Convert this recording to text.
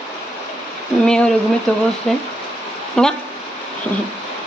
মেয়ে ওরে ঘুমিতে বসছে না।